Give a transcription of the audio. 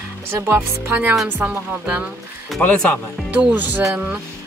Że była wspaniałym samochodem. Polecamy. Dużym.